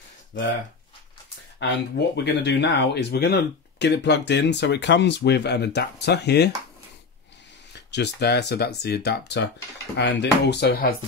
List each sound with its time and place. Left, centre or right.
1.6 s speech: left
7.7 s speech: left